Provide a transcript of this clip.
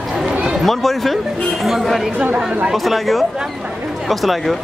मन पर्यो फिल्म? मन पर्यो, एकदम राम्रो लाग्यो। कस्तो लाग्यो? कस्तो लाग्यो?